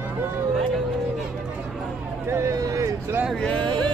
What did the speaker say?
Hey, it's.